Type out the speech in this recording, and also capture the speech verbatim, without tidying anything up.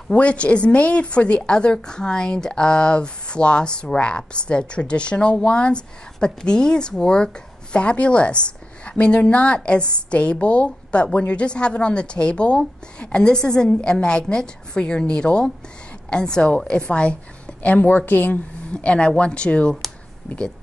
which is made for the other kind of floss wraps, the traditional ones, but these work fabulous. I mean, they're not as stable, but when you just have it on the table, and this is a, a magnet for your needle. And so if I am working and I want to, let me get